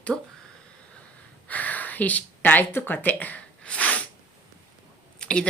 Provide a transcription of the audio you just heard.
ಇಷ್ಟಾಯಿತು ಕತೆ. ಇದು.